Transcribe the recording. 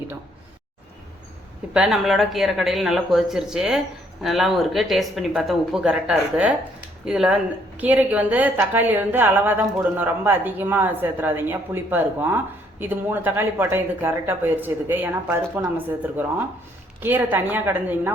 இப்போ நம்மளோட கீரை கடையில் நல்லா கொதிச்சிருச்சு, நல்லாவும் இருக்குது. டேஸ்ட் பண்ணி பார்த்தா உப்பு கரெக்டாக இருக்குது. இதில் கீரைக்கு வந்து தக்காளி வந்து அளவாக தான் போடணும், ரொம்ப அதிகமாக சேர்த்துறாதீங்க, புளிப்பாக இருக்கும். இது 3 தக்காளி போட்டால் இது கரெக்டாக போயிடுச்சு இதுக்கு. ஏன்னா பருப்பும் நம்ம சேர்த்துருக்குறோம். கீரை தனியாக கடைஞ்சிங்கன்னா.